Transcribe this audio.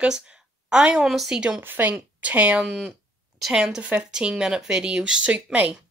Because I honestly don't think 10 to 15 minute videos suit me.